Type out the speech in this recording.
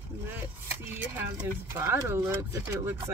Let's see how this bottle looks, if it looks